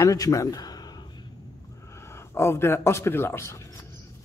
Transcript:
Management of the hospitalers.